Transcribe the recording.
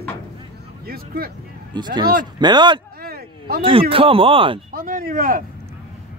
Use quick. Use Man on! Man on! Hey, how many Dude, come on! How many, ref?